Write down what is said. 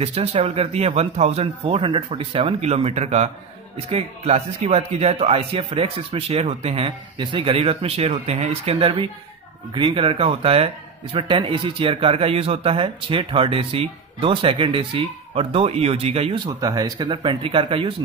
Distance travel करती है 1447 kilometre का। इसके क्लासेस की बात की जाए तो ICF racks इसमें शेयर होते हैं, जैसे गरीब रथ में शेयर होते हैं। इसके अंदर भी ग्रीन कलर का होता है। इसमें 10 AC chair car का यूज़ होता है, 6 third AC, 2 second AC और 2 EOG का यूज़ होता है। इसके अंदर पेंट्री कार का यूज़।